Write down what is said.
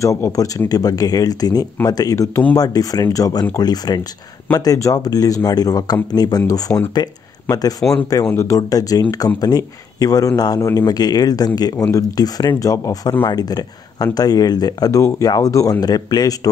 Job opportunity ಬಗ್ಗೆ ಹೇಳ್ತೀನಿ. ಮತ್ತು ಇದು ತುಂಬ ಡಿಫ್ರೆಂಟ್ ಜಾಬ್ ಅಂದ್ಕೊಳ್ಳಿ ಫ್ರೆಂಡ್ಸ್. ಮತ್ತು ಜಾಬ್ ರಿಲೀಸ್ ಮಾಡಿರುವ ಕಂಪ್ನಿ ಬಂದು ಫೋನ್ಪೇ. ಮತ್ತು ಫೋನ್ಪೇ ಒಂದು ದೊಡ್ಡ ಜೈಂಟ್ ಕಂಪನಿ. ಇವರು ನಾನು ನಿಮಗೆ ಹೇಳ್ದಂಗೆ ಒಂದು different job offer ಮಾಡಿದ್ದಾರೆ ಅಂತ ಹೇಳ್ದೆ. ಅದು ಯಾವುದು ಅಂದರೆ ಪ್ಲೇಸ್ಟೋರ್.